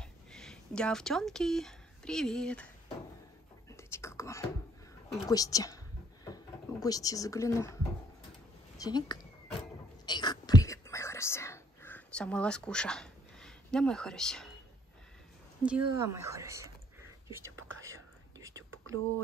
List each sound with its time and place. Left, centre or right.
0.0 s speech: centre
3.7 s whispering: centre
5.3 s a woman's voice: centre
10.0 s whispering: centre
15.6 s speech: centre
17.6 s whispering: right
17.8 s whispering: centre